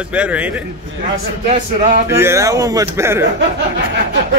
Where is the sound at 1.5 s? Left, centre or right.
Right.